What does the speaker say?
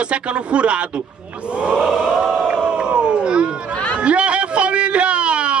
Você é cano furado. E aí, família?